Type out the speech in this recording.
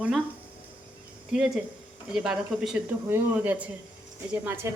না, ঠিক আছে। এই যে বাঁধাকপি সেদ্ধ হয়েও গেছে। এই যে মাছের।